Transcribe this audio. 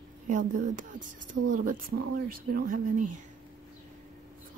Maybe I'll do the dots just a little bit smaller so we don't have any.